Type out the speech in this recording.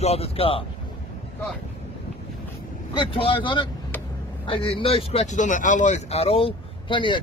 Drive this car. So, good tyres on it. No scratches on the alloys at all. Plenty of